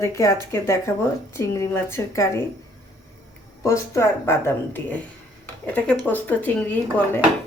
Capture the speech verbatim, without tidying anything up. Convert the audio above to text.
আপনাদেরকে আজকে দেখাবো চিংড়ি মাছের কারি পোস্ত আর বাদাম দিয়ে। এটাকে পোস্ত চিংড়ি বলে।